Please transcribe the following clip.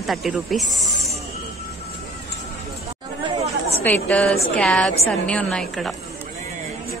30 rupees. Sweaters, caps అన్నీ ఉన్నాయి ఇక్కడ.